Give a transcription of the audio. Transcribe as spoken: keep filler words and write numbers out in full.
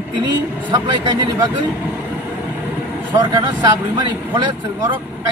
Tini supply kainani bagui সরকার চাবরিমানি ফলে जों।